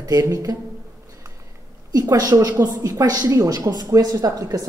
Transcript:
Térmica e quais seriam as consequências da aplicação.